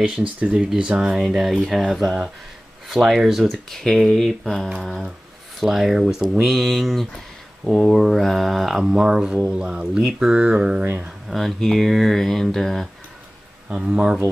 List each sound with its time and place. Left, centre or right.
0.0 s speech: right
1.2 s speech: centre
3.4 s speech: centre
5.6 s speech: centre
11.2 s speech: centre
13.7 s speech: centre